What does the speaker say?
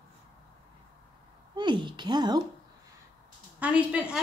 There you go. And he's been